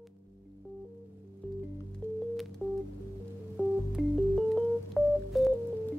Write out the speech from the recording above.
(no speech)